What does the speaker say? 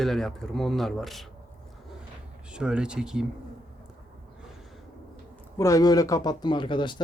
Neler yapıyorum, onlar var. Şöyle çekeyim. Burayı böyle kapattım arkadaşlar.